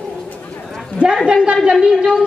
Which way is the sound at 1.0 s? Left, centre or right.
Centre.